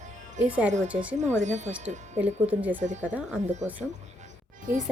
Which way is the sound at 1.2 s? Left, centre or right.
Right.